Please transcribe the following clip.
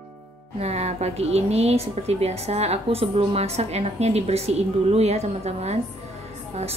Nah, pagi ini seperti biasa aku sebelum masak enaknya dibersihin dulu ya teman-teman.